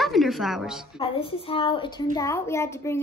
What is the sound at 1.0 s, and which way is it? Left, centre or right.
A woman's voice, centre.